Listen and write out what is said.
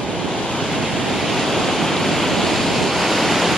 (no speech)